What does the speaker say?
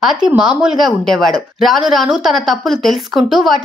అతి మామూలుగా ఉండేవాడు. రాను రాను తన తప్పులు తెలుసుకుంటూ వాటి